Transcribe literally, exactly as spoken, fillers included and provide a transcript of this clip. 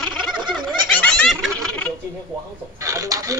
那对于马币跌破月球，今天国行总裁阿都拉基。